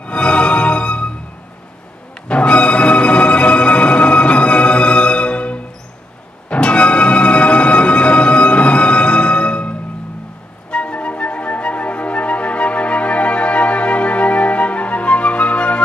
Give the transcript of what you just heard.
(no speech)